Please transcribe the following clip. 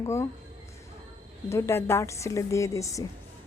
দুটা দাঁত ছিলে দিয়ে দিছি।